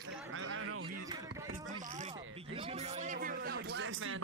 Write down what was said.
I don't know. He's big No slavery without black man.